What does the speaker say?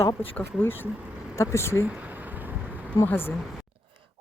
Тапочках вийшли та пішли в магазин.